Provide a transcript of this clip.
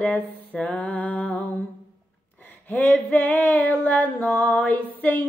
Revela a nós, Senhor.